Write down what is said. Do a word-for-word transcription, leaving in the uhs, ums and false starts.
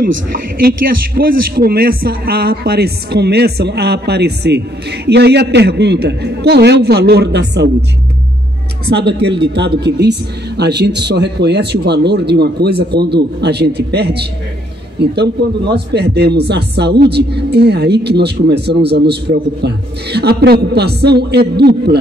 Em que as coisas começam a aparecer, começam a aparecer. E aí a pergunta, qual é o valor da saúde? Sabe aquele ditado que diz, a gente só reconhece o valor de uma coisa quando a gente perde? Então, quando nós perdemos a saúde, é aí que nós começamos a nos preocupar. A preocupação é dupla.